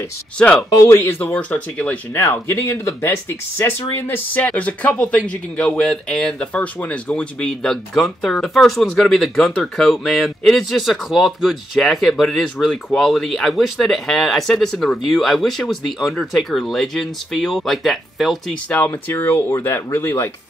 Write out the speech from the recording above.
So, Foley is the worst articulation. Now, getting into the best accessory in this set, there's a couple things you can go with, and the first one is going to be the Gunther. The first one's going to be the Gunther coat, man. It is just a cloth goods jacket, but it is really quality. I wish that it had, I said this in the review, I wish it was the Undertaker Legends feel, like that felty style material or that really like